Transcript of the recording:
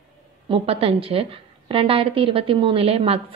35. 2023-ലെ.